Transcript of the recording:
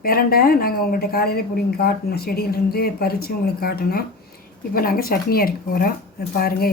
பிரண்டை நாங்கள் உங்கள்கிட்ட காலையில் பிடிங்கி காட்டணும், செடியிலேருந்து பறித்து உங்களுக்கு காட்டணும். இப்போ நாங்கள் சட்னி அரைக்க போகிறோம். அதை பாருங்கள்.